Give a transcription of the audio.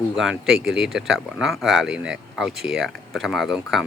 ပူကန်တိတ်ကလေးတစ်ထပ်ပေါ့နော်။အဲ့ဒါလေးနဲ့အောက်ခြေကပထမဆုံးခံ။